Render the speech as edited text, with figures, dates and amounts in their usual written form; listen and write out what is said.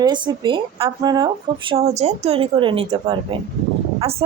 Recipe আপনারাও খুব সহজে তৈরি করে নিতে পারবেন।